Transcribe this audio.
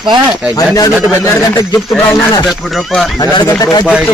12 ಗಂಟೆ ಗಿಫ್ಟ್. 12 ಗಂಟೆ.